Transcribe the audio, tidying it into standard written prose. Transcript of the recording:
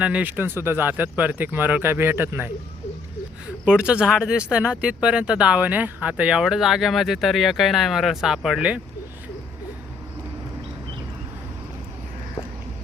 निष्ठून सुद्धा जातात, प्रत्येक मरळ काय भेटत नाही. पुढचं झाड दिसतंय ना तिथपर्यंत दावण आहे. आता एवढ्या जागेमध्ये तर एकही नाही मरळ सापडले.